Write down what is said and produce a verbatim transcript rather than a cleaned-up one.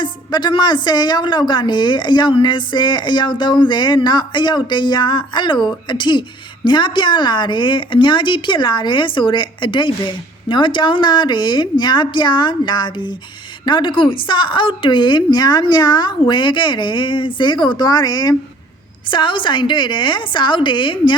ပထမဆယ်ယောက်လောက်ကနေအယောက်နှစ်ဆယ်အယောက်သုံးဆယ်နောက်အယောက်တစ်ရာအဲ့လိုအထိများပြားလာတယ်အများကြီးဖြစ်လာတယ်ဆိုတဲ့အဓိပ္ပာယ်နော်ကျောင်းသားတွေများပြားလာပြီ။နောက်တစ်ခုစာအုပ်တွေများများဝယ်ခဲ့တယ်ဈေးကိုသွားတယ်စာအုပ်ဆိုင်တွေ့တယ်စာအုပ်တွေများ